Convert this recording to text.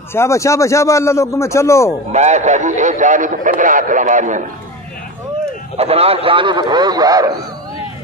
शाबाश शाबाश शाबाश, अल्लाह लोग में चलो। मैं जी ये जानी तो 15 हथ मारियां अदनान जानी तो हो यार।